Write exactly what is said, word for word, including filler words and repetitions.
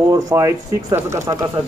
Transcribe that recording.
Four, five, six असं कसा कसा.